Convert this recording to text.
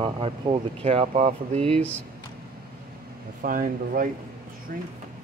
I pull the cap off of these. I find the right shrink.